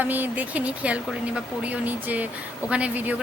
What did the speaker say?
আমি দেখিনি, খেয়াল করিনি বা পড়িও নি যে ওখানে ভিডিও।